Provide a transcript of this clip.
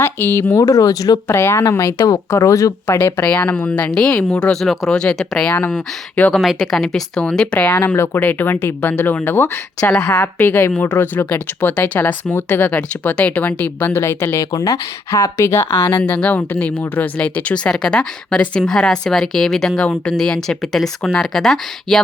ఈ 3 రోజులు ప్రయాణం అయితే ఒక్కరోజు పడే ప్రయాణం ఉందండి. ఈ 3 రోజులు ఒక రోజు అయితే ప్రయాణం యోగం అయితే కనిపిస్తూ ఉంది. ప్రయాణంలో కూడా ఎటువంటి ఇబ్బందులు ఉండవు. చాలా హ్యాపీగా ఈ 3 రోజులు గడిచిపోతాయి. చాలా స్మూత్గా గడిచిపోతాయి. ఎటువంటి ఇబ్బందులు అయితే లేకుండా హ్యాపీగా ఆనందంగా ఉంటుంది ఈ 3 రోజులు అయితే. చూశారు కదా, మరి సింహరాశి వారికి ఏ విధంగా ఉంటుంది అని చెప్పి తెలుసుకున్నారు కదా.